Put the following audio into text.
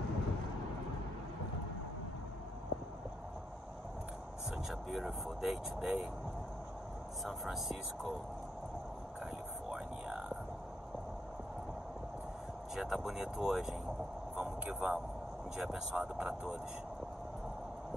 Such a beautiful day today. San Francisco, California. O dia tá bonito hoje, hein? Vamos que vamos. Um dia abençoado para todos.